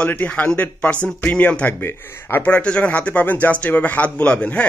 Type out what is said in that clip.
Quality 100% premium থাকবে। আর প্রোডাক্টটা যখন হাতে পাবেন জাস্ট এভাবে হাত বোলাবেন, হ্যাঁ।